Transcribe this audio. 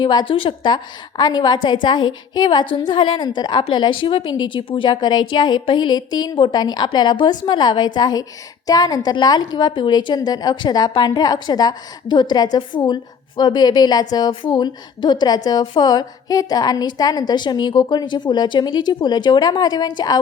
वाचू शकता आणि वाचायचं आहे. हे वाचून झाल्यानंतर आपल्याला शिवपिंडीची पूजा करायची आहे. पहिले 3 बोटांनी आपल्याला भस्म लावायचं आहे. त्यानंतर लाल किंवा पिवळे चंदन, अक्षदा, पांढऱ्या अक्षदा, धोत्र्याचं फूल, बेलाचं फूल, धोत्र्याचं फळ हे आणि त्यानंतर शमी, गोकर्णीची फुलं, चमेलीची फुलं, जेवढ्या महादेवांची.